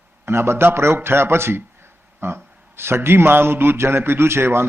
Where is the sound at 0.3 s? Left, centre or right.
Right.